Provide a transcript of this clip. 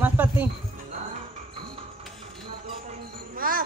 Más para ti.